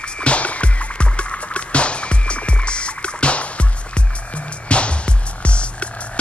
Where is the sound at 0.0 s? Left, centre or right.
Left.